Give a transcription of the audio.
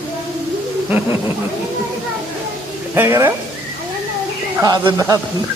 എങ്ങനെ? അതന്നെ അതന്നെ.